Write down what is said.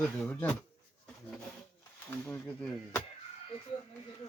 বুঝছেন?